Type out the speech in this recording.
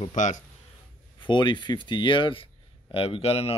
For past 40, 50 years. We got an